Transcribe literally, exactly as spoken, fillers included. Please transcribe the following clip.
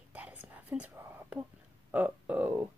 That his muffins were horrible. Uh-oh.